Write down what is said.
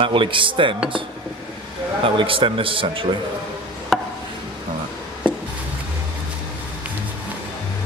That will extend this essentially. All right.